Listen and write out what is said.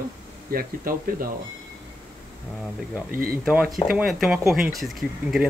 E aqui tá o pedal, ó. Ah, legal. E então aqui tem uma corrente que engrena.